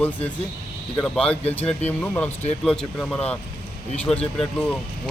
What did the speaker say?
Goals చేసి ఇక్కడ బాగా గెలిచిన టీంను మనం స్టేట్లో చెప్పిన మన ఈశ్వర్ చెప్పినట్లు.